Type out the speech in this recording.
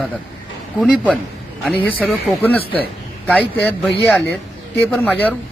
राहतात कुणी पण. आणि हे सर्व कोकणस्थ आहे. काही त्यात भैये आले, ते पण माझ्यावर.